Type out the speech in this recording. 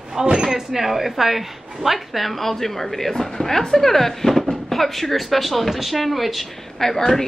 I'll let you guys know if I like them. I'll do more videos on them. I also got a PopSugar Special Edition, which I've already